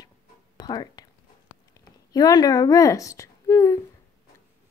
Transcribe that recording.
part. You're under arrest.